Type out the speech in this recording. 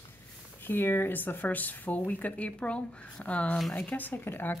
Here is the first full week of April. I guess I could